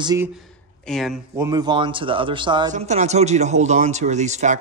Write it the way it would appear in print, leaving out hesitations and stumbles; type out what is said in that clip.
And we'll move on to the other side. Something I told you to hold on to are these factory